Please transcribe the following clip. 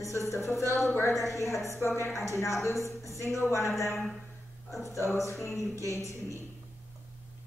This was to fulfill the word that he had spoken, "I did not lose a single one of them, of those whom you gave to me."